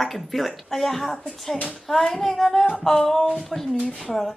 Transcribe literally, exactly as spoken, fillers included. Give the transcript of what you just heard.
I can feel it. Og jeg har betalt regningerne og på de nye products.